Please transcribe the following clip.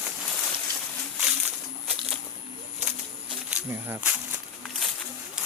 เนี่ยครับ